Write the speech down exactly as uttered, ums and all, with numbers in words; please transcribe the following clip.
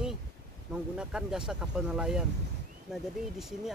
Menggunakan jasa kapal nelayan. Nah, jadi di sini.